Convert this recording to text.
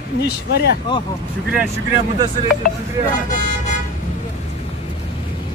نِش واریاہ۔ شُکریہ، شُکریہ مُدثر، شُکریہ۔